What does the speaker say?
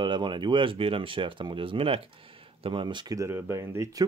Van egy USB, nem is értem, hogy ez minek, de majd most kiderül, beindítjuk.